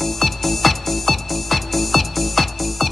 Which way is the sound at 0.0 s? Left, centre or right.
Centre.